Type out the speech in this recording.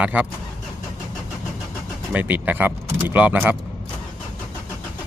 ร์ทครับ ไม่ติดนะครับ อีกรอบนะครับ